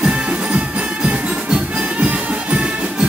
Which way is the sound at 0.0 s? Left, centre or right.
Right.